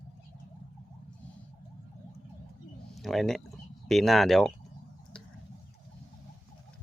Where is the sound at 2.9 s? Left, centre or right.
Centre.